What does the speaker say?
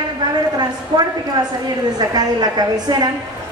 Va a haber transporte que va a salir desde acá de la cabecera.